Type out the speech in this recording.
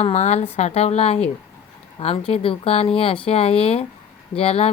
माल साठवला आहे. आमचे दुकान हे असे आहे ज्याला.